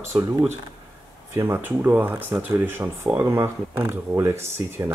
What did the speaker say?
Absolut. Firma Tudor hat es natürlich schon vorgemacht und Rolex zieht hier